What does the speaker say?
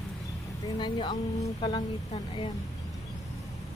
Tingnan nyo ang kalangitan. Ayan.